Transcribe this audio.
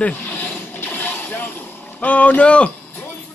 Oh no!